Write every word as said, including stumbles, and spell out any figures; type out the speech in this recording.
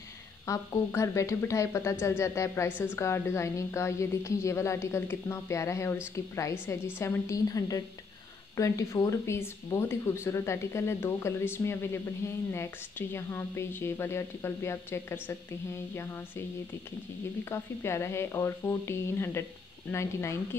आपको घर बैठे बिठाए पता चल जाता है प्राइसेस का, डिज़ाइनिंग का। ये देखें ये वाला आर्टिकल कितना प्यारा है और इसकी प्राइस है जी seventeen hundred twenty four rupees. बहुत ही खूबसूरत आर्टिकल है, दो कलर इसमें अवेलेबल हैं। नेक्स्ट यहाँ पे ये वाले आर्टिकल भी आप चेक कर सकते हैं। यहाँ से ये देखें जी, ये भी काफ़ी प्यारा है और fourteen hundred ninety nine की।